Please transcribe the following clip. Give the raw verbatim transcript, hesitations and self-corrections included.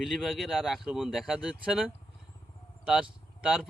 মিলিবাগের আর আক্রমণ দেখা দিচ্ছে না। তার তারপর।